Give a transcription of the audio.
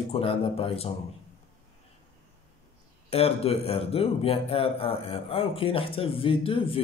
يكون عندنا par exemple R2 R2 ou bien R1 R1، وكاين حتى V2 V.